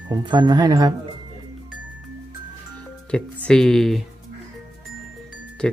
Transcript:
ผมฟันมาให้นะครับ 74